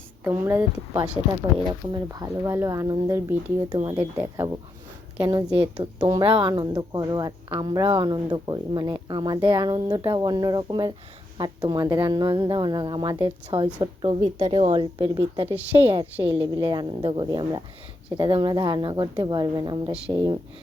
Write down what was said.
তোমরা যদি পাশে থাকো, এরকমের ভালো ভালো আনন্দের ভিডিও তোমাদের দেখাবো। কেন যেহেতু তোমরাও আনন্দ করো আর আমরাও আনন্দ করি, মানে আমাদের আনন্দটা অন্য রকমের আর তোমাদের আনন্দ অন্য। আমাদের ছয় ছোট্ট ভিতরে অল্পের ভিতরে সেই আর সেই লেভেলের আনন্দ করি আমরা, সেটা তোমরা ধারণা করতে পারবে না। আমরা সেই।